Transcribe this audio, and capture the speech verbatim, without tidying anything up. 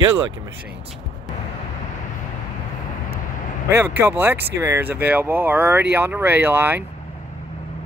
Good looking machines. We have a couple excavators available already on the ready line.